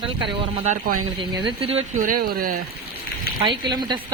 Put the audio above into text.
கடற்கரை ஓரமாக தான் இருக்கும். எங்களுக்கு இங்கேருந்து திருவொற்றியூரே ஒரு 5 கிலோமீட்டர்ஸ்.